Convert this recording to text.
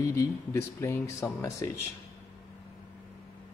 LED displaying some message.